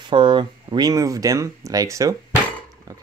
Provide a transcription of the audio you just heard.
For remove them like so.